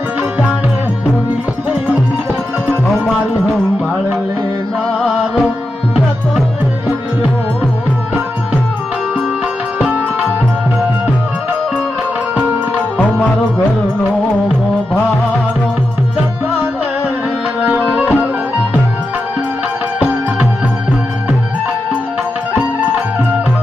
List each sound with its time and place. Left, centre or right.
4.9 s music: centre
13.0 s music: centre
17.6 s tabla: right